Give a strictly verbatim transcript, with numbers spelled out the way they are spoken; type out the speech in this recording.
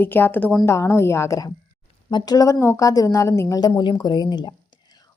കൊണ്ടാണോ ഈ ആഗ്രഹം? മറ്റുള്ളവർ നോക്കാതിരുന്നാലും നിങ്ങളുടെ മൂല്യം കുറയുന്നില്ല.